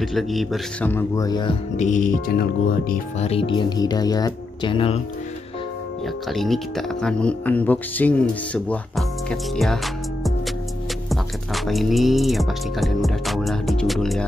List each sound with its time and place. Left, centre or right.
0.0 s speech: centre
6.2 s speech: centre
11.1 s speech: centre